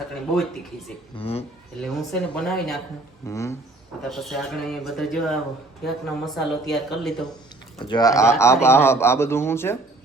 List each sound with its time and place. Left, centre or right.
1.1 s speech: left
1.8 s speech: centre
7.9 s speech: centre